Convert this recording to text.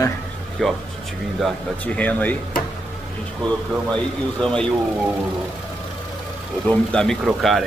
Aqui ó, tivinho da Tirreno aí. A gente colocamos aí e usamos aí o da Microcar.